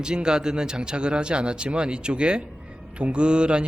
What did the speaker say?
엔진 가드는 장착을 하지 않았지만 이쪽에 동그란